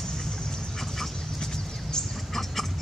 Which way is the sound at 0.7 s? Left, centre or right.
Centre.